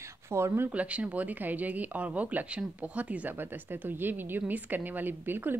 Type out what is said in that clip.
Formal collection वो दिखाई जाएगी और वो कलेक्शन बहुत ही ज़बरदस्त है। तो ये वीडियो मिस करने वाली बिल्कुल।